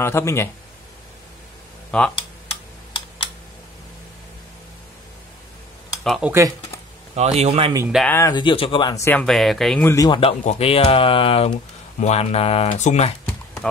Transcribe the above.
Thấp mình nhỉ. Đó. Đó, ok. Đó thì hôm nay mình đã giới thiệu cho các bạn xem về cái nguyên lý hoạt động của cái mổ hàn xung này. Đó.